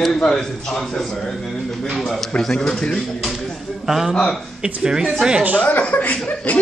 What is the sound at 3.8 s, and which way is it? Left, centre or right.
A man's voice, centre.